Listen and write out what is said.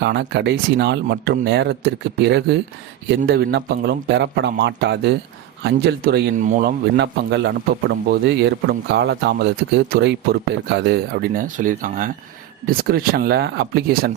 கடைசி நாள் மற்றும் நேரத்திற்கு பிறகு எந்த விண்ணப்பங்களும் பெறப்பட மாட்டாது. அஞ்சல் துறையின் மூலம் விண்ணப்பங்கள் அனுப்பப்படும் போது ஏற்படும் கால தாமதத்துக்கு துறை பொறுப்பேற்காது அப்படின்னு சொல்லியிருக்காங்க. டிஸ்கிரிப்ஷனில் அப்ளிகேஷன்.